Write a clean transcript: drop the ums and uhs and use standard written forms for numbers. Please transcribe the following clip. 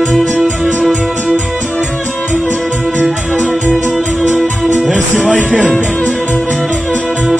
Esi Majker.